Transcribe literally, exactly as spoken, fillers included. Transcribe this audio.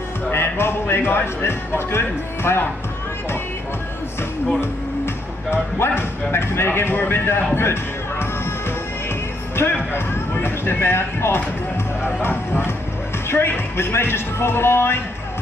And roll ball there, guys. That's good. Play on. One, back to me again, Woorabinda. Good. Two, another step out, on. Three, with me just before the line.